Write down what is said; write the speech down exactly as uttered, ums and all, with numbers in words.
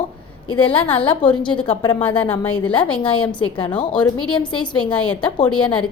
இதெல்லாம் நல்லா பொரிஞ்சதுக்கு அப்புறமா தான் நம்ம இதில் வெங்காயம் சேர்க்கணும். ஒரு மீடியம் சைஸ் வெங்காயத்தை பொடியாக நறுக்கி.